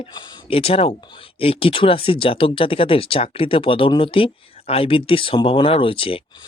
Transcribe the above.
এছাড়াও এই কিছু রাশির জাতক জাতিকাদের চাকরিতে পদোন্নতি, আয় বৃদ্ধির সম্ভাবনা রয়েছে।